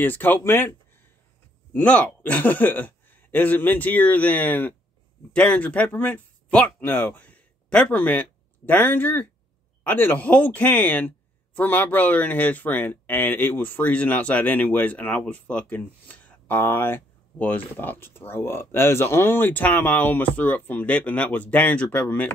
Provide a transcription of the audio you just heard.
Is Cope mint? No. Is it mintier than Derringer Peppermint? Fuck no. Peppermint, Derringer, I did a whole can for my brother and his friend, and it was freezing outside anyways, and I was about to throw up. That was the only time I almost threw up from dip, and that was Derringer Peppermint.